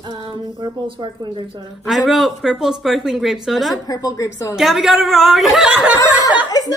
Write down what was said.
Purple sparkling grape soda. I wrote purple sparkling grape soda. I said purple grape soda. Gabby got it wrong.